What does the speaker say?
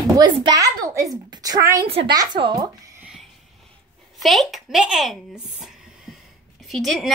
Is trying to battle Fake Mittens. If you didn't